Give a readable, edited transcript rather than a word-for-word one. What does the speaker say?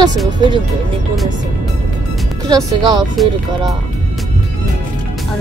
ラスが増えるんだよね、5年生。クラスが増えるから、うん。